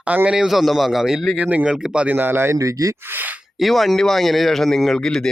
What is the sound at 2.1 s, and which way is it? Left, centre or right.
Speech, right.